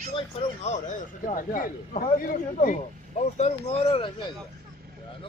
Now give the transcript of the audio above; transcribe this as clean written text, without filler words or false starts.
Isto vai para unha hora, o sea que Ya, ya. tranquilo. No, tranquilo todo. Vamos estar unha hora, hora e media. O sea, non.